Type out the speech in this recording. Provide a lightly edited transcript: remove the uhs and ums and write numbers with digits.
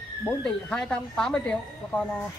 4 tỷ 280 triệu. Và còn.